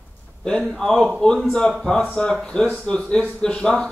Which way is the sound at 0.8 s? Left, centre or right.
Centre.